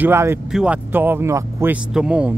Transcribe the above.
Girare più attorno a questo mondo.